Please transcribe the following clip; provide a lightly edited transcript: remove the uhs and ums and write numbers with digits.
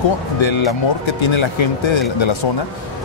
Del amor que tiene la gente de la zona.